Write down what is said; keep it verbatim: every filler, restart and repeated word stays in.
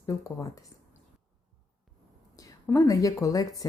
Спілкуватись. У мене є колекція.